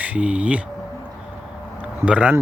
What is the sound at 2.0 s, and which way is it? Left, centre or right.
Speech, centre.